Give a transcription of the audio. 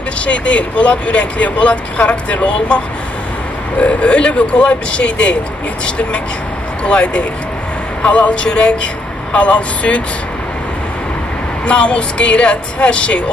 Bir şey değil. Polad ürəkli, Polad xarakterli olmaq öyle bir kolay bir şey değil. Yetiştirmek kolay değil. Halal çörək, halal süd, namus, qeyrət, hər şey.